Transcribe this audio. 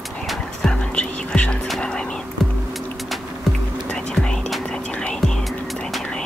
还有1/3个身子在外面，再进来一点，再进来一点，再进来。